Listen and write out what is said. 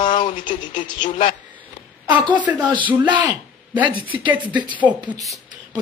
Only take the date July. I come say na July na the ticket date for put. But.